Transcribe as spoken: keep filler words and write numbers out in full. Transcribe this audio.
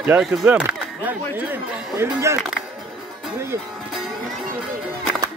Gel kızım. Gel Evrim. Evrim gel. Buraya gel.